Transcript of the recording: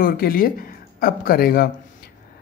के लिए अप करेगा।